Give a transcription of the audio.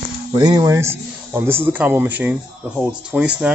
But anyways, this is the combo machine that holds 20 snacks.